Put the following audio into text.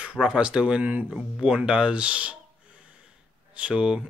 Rafa's doing wonders. So